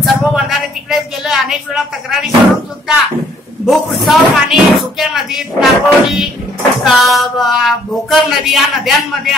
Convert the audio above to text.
सर्व बंधारे तिकडेच गेले. अनेक वेळा तक्रारी करून सुद्धा भूपृष्ठावर पाणी सुक्या नदीत, नागोली, भोकर नदी या नद्यांमध्ये.